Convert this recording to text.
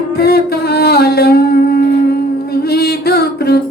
కాలం నీదు కృప.